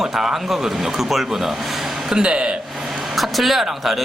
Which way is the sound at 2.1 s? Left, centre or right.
Right.